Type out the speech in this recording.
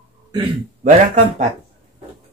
Barang keempat.